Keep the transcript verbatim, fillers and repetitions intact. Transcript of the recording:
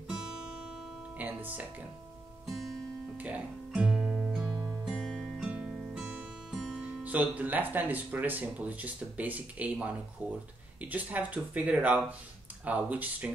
and the second. Okay. So the left hand is pretty simple, it's just a basic A minor chord. You just have to figure it out uh, which strings.